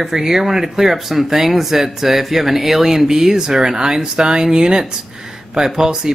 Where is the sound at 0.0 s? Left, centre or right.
Centre.